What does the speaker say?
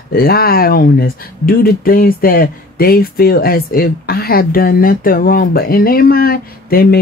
Lie on us, do the things that they feel as if I have done nothing wrong, but in their mind, they may